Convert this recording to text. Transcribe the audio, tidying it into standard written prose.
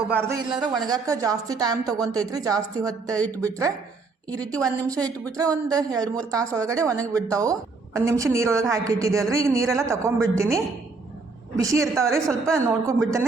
ಹೋಗಬಾರ್ದು, ಇಲ್ಲಾಂದ್ರೆ ಒಣಗಾಕ ಜಾಸ್ತಿ ಟೈಮ್ ತೊಗೊತೈತ್ರಿ. ಜಾಸ್ತಿ ಹೊತ್ತು ಇಟ್ಬಿಟ್ರೆ. ಈ ರೀತಿ 1 ನಿಮಿಷ ಇಟ್ಬಿಟ್ರೆ ಒಂದು 2-3 ತಾಸು ಒಳಗಡೆ ಒಣಗಿಬಿಡ್ತಾವು. 1 ನಿಮಿಷ ನೀರೊಳಗೆ ಹಾಕಿಟ್ಟಿದ್ದೆ ಅಲ್ರಿ, ಈಗ ನೀರೆಲ್ಲ ತಗೊಂಡ್ಬಿಡ್ತೀನಿ. ಬಿಸಿ ಇರ್ತಾವ್ರಿ, ಸ್ವಲ್ಪ ನೋಡ್ಕೊಂಡ್ಬಿಡ್ತೇನೆ.